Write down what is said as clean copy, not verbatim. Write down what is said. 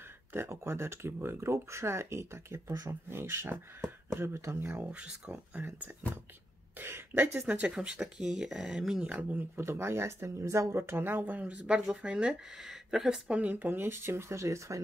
Te okładeczki były grubsze i takie porządniejsze, żeby to miało wszystko ręce i nogi. Dajcie znać, jak Wam się taki mini albumik podoba. Ja jestem nim zauroczona, uważam, że jest bardzo fajny. Trochę wspomnień po mieście, myślę, że jest fajny.